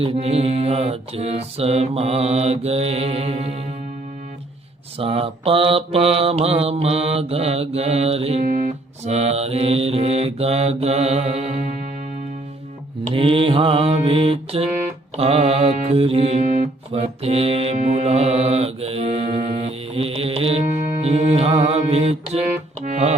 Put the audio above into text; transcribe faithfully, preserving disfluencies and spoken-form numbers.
ਨੀਹਾਂ 'ਚ ਸਮਾ ਗਏ। ਸਾ ਪਾ ਪਾ ਮ ਮ ਗ ਗ ਰੇ ਸਾ ਰੇ ਰੇ ਗ ਗ। ਨੀਹਾਂ ਵਿੱਚ ਆਖਰੀ ਫਤਿਹ ਬੁਲਾ ਗਏ, ਨੀਹਾਂ ਵਿੱਚ।